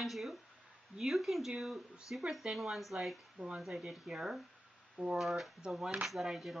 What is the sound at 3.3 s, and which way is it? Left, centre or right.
Speech, right.